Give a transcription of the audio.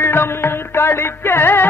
உள்ளம் கழிக்க.